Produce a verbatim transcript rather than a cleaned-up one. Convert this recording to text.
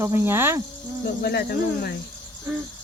บ่เป็นหยัง ลบไว้แล้วจังลงใหม่